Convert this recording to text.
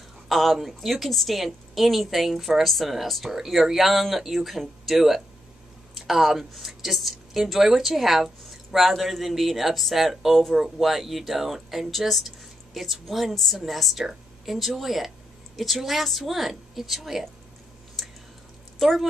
You can stand anything for a semester. You're young, you can do it. Just enjoy what you have rather than being upset over what you don't. And just, it's one semester. Enjoy it. It's your last one. Enjoy it. Third one.